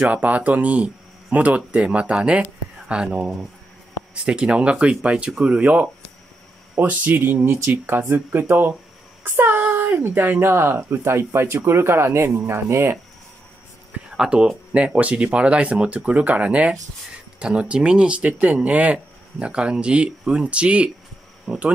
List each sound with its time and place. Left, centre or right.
0.1 s speech: right
9.2 s child singing: right
9.9 s speech: right
14.1 s speech: centre